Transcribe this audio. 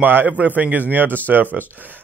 Everything is near the surface.